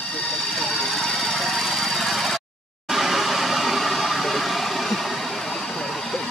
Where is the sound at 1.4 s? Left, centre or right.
Centre.